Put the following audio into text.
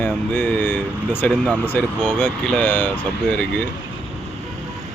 வந்து இந்த சைடுலேருந்து அந்த சைடு போக கீழே சப்வே இருக்குது.